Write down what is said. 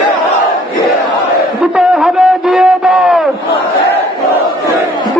দিতে হবে, দিয়ে দাও।